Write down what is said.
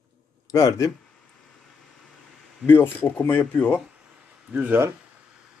Verdim. BIOS okuma yapıyor. Güzel.